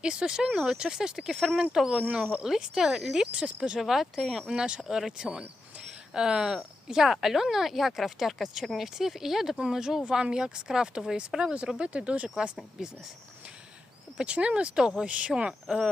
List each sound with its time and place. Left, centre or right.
0.0 s speech: centre
3.8 s speech: centre; by 12.3 s right
12.8 s speech: centre
14.2 s speech: right